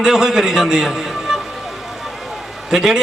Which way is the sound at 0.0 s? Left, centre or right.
Centre.